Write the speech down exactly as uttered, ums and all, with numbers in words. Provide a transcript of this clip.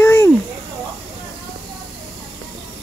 Doing?